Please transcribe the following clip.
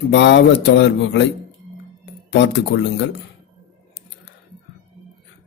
பாவ தொடர்புகளை பார்த்து கொள்ளுங்கள்.